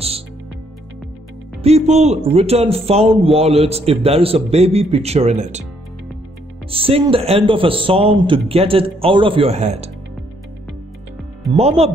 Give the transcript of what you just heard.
People return found wallets if there is a baby picture in it. Sing the end of a song to get it out of your head. Mama.